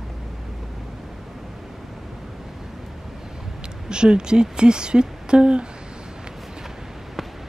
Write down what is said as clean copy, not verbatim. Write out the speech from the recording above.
Jeudi 18.